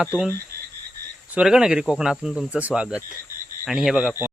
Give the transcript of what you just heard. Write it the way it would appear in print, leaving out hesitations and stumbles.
स्वर्गनगरी कोकणातून तुमचं स्वागत. आणि हे बघा कोण.